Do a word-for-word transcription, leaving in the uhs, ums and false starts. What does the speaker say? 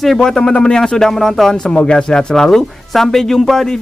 Buat teman-teman yang sudah menonton, semoga sehat selalu. Sampai jumpa di